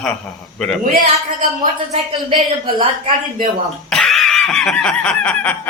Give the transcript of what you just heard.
હા હા હા બરાબર. હું એ આખા ગામ મોટરસાયકલ બે લાત કાઢી બેહું આમ.